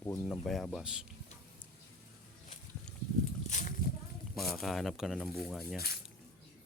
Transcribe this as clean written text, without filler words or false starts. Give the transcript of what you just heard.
Puno ng bayabas, makakahanap ka na ng bunga niya.